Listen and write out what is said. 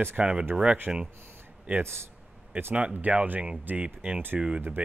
This kind of a direction, it's not gouging deep into the